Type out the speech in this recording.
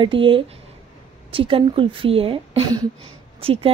But ये chicken kulfi है। Chicken.